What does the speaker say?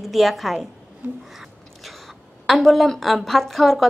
দিয়া খায়। আমি বললাম, ভাত খাওয়ার কথা।